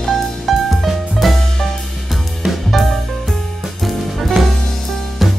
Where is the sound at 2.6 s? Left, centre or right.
Centre.